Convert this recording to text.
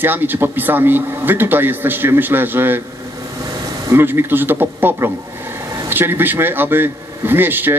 Czy podpisami. Wy tutaj jesteście, myślę, że ludźmi, którzy to poprą. Chcielibyśmy, aby w mieście